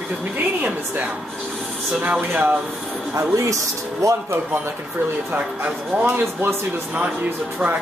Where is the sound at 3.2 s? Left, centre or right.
Right.